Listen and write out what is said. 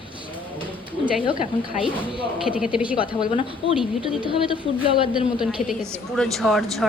যাই হোক, এখন খাই, খেতে খেতে বেশি কথা বলবো না। ও রিভিউটা দিতে হবে তো ফুড ব্লগারদের মতন খেতে খেতে। পুরো ঝড় ঝড়।